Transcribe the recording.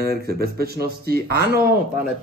Bezpečnosti. Ano, pane.